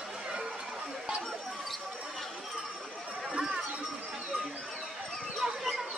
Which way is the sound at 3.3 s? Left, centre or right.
Right.